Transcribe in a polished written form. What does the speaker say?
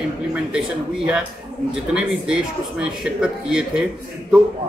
Implementation हुई है, जितने भी देश उसमें शिरकत किए थे, तो।